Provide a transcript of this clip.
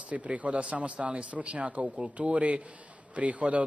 Prihoda samostalnih stručnjaka u kulturi, prihoda od